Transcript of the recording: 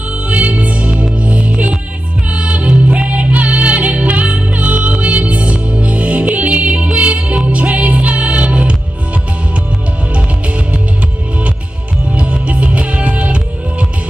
It. You rise from and pray on it. I know it. You leave with no trace of it. It's the power of you.